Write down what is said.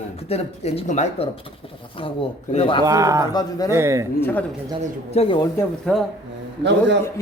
그때는 엔진도 많이 떨어 푸탁푸탁 하고 그리고 악셀 좀 와. 밟아주면은 예. 차가 좀 괜찮아지고. 저기 올 때부터 그리고 저.